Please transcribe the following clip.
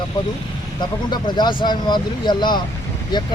తప్పదు. తప్పకుండా ప్రజాస్వామ్యవాదులు ఎలా ఎక్కడ.